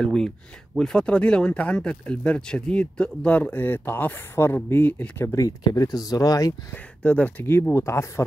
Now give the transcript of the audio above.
والفترة دي لو انت عندك البرد شديد تقدر تعفر بالكبريت، كبريت الزراعي تقدر تجيبه وتعفر.